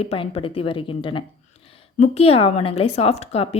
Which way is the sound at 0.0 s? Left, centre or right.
Left.